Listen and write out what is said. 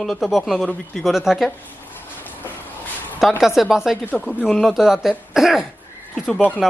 মূলত বকনা গরু বিক্রি করে থাকে। তার কাছে বাছাইকৃত খুবই উন্নত জাতের কিছু বকনা।